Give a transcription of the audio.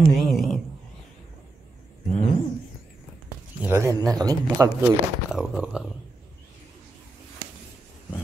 මේ කියලා දෙන්න කලින් මොකද්ද ඔය? ඔව් ඔව් ඔව්.